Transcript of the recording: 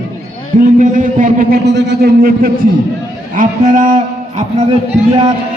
দুই দলের কর্মকর্তাদের কাছে অনুরোধ করছি, আপনারা আপনাদের প্লেয়ার।